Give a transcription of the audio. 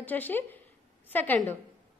వచ్చేసి సెకండ్.